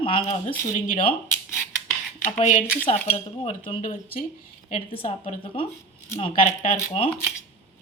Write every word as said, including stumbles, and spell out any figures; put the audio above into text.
மாங்காய் வந்து சுருங்கிடும். அப்போ எடுத்து சாப்பிட்றதுக்கும் ஒரு துண்டு வச்சு எடுத்து சாப்பிட்றதுக்கும் கரெக்டாக இருக்கும்.